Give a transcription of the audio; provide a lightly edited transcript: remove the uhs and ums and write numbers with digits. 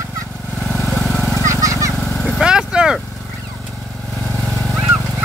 Faster!